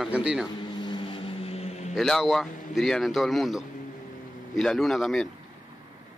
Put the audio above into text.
Argentina. El agua, dirían en todo el mundo. Y la luna también.